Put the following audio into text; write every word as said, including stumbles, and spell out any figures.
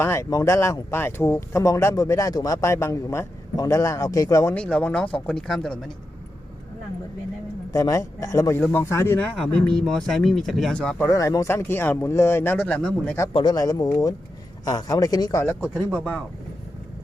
ป้ายมองด้านล่างของป้ายถูกถ้ามองด้านบนไม่ได้ถูกไหมป้ายบังอยู่ไหมมองด้านล่างโอเคระวังนี่ระวังน้องสองคนนี้ข้ามถนนมานี่ หลังรถเบนซ์ได้ไหมคะ ได้ไหมเราบอกอย่าลืมมองซ้ายด้วยนะอ่าไม่มีมอไซค์ไม่มีจักรยานสวนปล่อยรถไหลมองซ้ายอีกทีอ่าหมุนเลยหน้ารถไหลแล้วหมุนเลยครับปล่อยรถไหลแล้วหมุนอ่าครับอะไรแค่นี้ก่อนแล้วกดคันเร่งเบาๆ